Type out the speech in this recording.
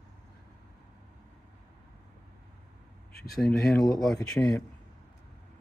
She seemed to handle it like a champ.